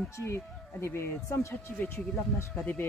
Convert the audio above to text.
ཅིག་ཨ་ནི་སྦེ་བསམ་འཆར་ཅིག་སྦེ་ཁྱོད་ཀྱིས་སླབ་གནང་ཤིག། ག་དེ་སྦེ།